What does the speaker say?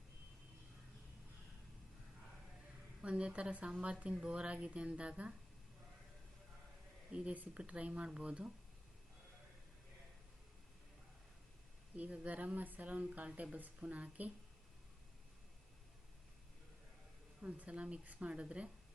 ಒಂದೇ ಥರ ಸಾಂಬಾರು ತಿಂದು ಬೋರಾಗಿದೆ ಅಂದಾಗ ಈ ರೆಸಿಪಿ ಟ್ರೈ ಮಾಡ್ಬೋದು. ಈಗ ಗರಂ ಮಸಾಲ ಒಂದು 1/4 ಟೇಬಲ್ ಸ್ಪೂನ್ ಹಾಕಿ ಒಂದು ಸಲ ಮಿಕ್ಸ್ ಮಾಡಿದ್ರೆ.